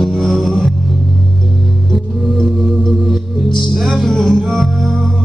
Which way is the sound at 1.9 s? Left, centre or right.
Centre.